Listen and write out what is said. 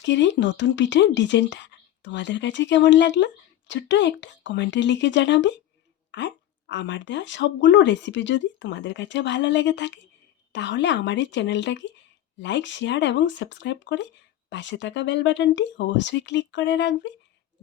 আজকের এই নতুন পিঠের ডিজাইনটা তোমাদের কাছে কেমন লাগলো ছোট্ট একটা কমেন্টে লিখে জানাবে। আর আমার দেওয়া সবগুলো রেসিপি যদি তোমাদের কাছে ভালো লেগে থাকে তাহলে আমার এই চ্যানেলটাকে লাইক, শেয়ার এবং সাবস্ক্রাইব করে পাশে থাকা বেল বাটনটি অবশ্যই ক্লিক করে রাখবে।